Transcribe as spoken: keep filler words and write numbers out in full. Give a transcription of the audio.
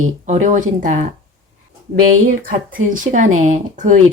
어려워진다. 매일 같은 시간에 그